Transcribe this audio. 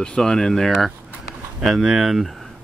The sun in there, and then